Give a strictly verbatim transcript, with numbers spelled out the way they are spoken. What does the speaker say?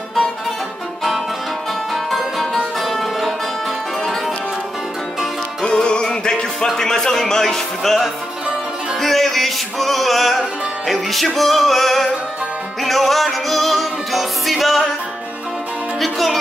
Onde é que o fado tem mais alma e mais verdade? Em Lisboa, em Lisboa, não há no mundo cidade como.